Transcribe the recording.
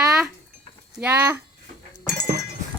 อย่า